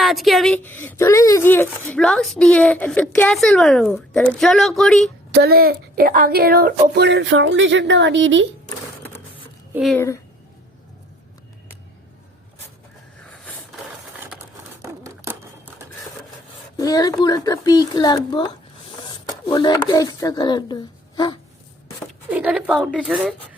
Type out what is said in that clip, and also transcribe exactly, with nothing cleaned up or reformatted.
আজকে আমি চলে এসেছি ব্লকস নিয়ে একটা ক্যাসেল বানাবো। তাহলে চলো করি। তাহলে এ- আগে এর ওপরের ফাউন্ডেশনটা বানিয়ে নিই। এর এখানে পুরো একটা পিক লাগবো, মনে হয় একটা এক্সট্রা কালার না। হ্যাঁ, এখানে ফাউন্ডেশনের।